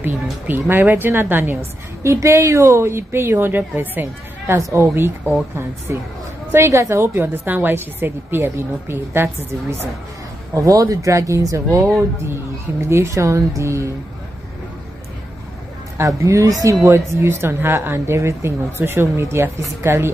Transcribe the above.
No pay. My Regina Daniels, he pay you, he pay you 100%. That's all we all can say. So you guys, I hope you understand why she said he pay abi no pay. That is the reason. Of all the draggings, of all the humiliation, the abusive words used on her and everything on social media, physically.